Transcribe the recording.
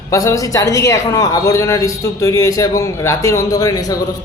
পাশাপাশি চারিদিকে এখনও আবর্জনার স্তূপ তৈরি হয়েছে এবং রাতের অন্ধকারে নেশাগ্রস্ত।